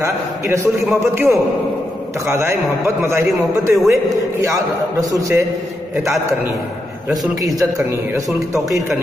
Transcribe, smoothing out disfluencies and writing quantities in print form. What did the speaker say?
था कि रसूल की मोहब्बत क्यों हो? तकाज़ाए मोहब्बत, मज़ाहिर मोहब्बत हुए कि रसूल से इताअत करनी है, रसूल की इज़्ज़त करनी है, रसूल की तौक़ीर करनी।